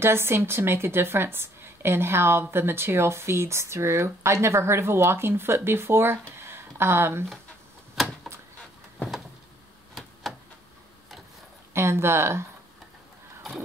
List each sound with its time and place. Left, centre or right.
0.0 s speech: right
8.0 s a sound: centre
11.7 s speech: right